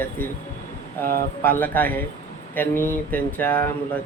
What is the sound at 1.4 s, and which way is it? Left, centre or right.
A man's voice, centre.